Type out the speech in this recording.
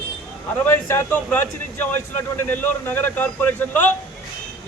60% ప్రాతినిధ్యం వహిస్తున్నటువంటి నెల్లూరు నగర కార్పొరేషన్లో.